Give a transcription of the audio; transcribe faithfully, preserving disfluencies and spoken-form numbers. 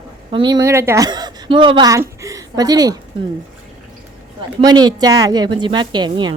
บ่มีมือแล้วจ้ะ มือบ่บางไปที่นี่อืม เมื่อนี้จ้าเอ้ยเพิ่นสิมาแกงอีหยัง